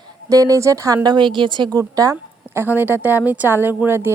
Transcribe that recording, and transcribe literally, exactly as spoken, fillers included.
দেন এই যে ঠান্ডা হয়ে গিয়েছে গুড়টা, এখন এটাতে আমি চালের গুঁড়া দিয়ে।